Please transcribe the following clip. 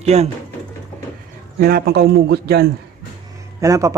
Yan. Mahirapan ka umugot dyan. Kailangan.